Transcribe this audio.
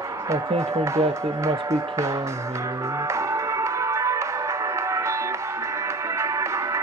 I think her death, it must be killing me.